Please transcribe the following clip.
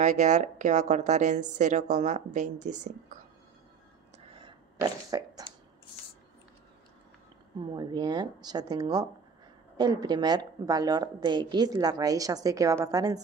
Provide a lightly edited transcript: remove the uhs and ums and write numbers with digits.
Va a quedar que va a cortar en 0,25. Perfecto. Muy bien, ya tengo el primer valor de x. La raíz ya sé que va a pasar en